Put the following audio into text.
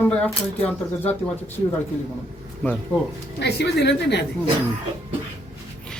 Atrocity अंतर्गत जातीवाचक शिवीगाळ केली म्हणून. बरं. हो. नाही, शिवाय दिलं नाही आधी.